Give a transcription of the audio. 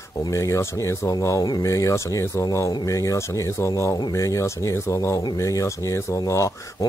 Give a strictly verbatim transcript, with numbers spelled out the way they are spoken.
オンメギアシャニソガオンメギアシャニソガオンメギアシャニソガオンメギアシャニソガオンメギアシャニソガ。